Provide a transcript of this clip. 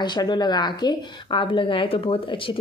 Eye shadow लगा के आप लगाएं तो बहुत अच्छे।